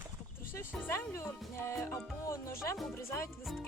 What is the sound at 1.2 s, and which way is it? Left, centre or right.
Speech, left.